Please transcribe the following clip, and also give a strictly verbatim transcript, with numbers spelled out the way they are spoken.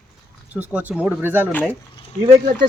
చూసుకోవచ్చు, మూడు బ్రిజాలు ఉన్నాయి. ఈ వెహికల్ వచ్చేసి.